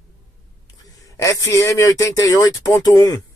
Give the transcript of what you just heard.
FM 88.1.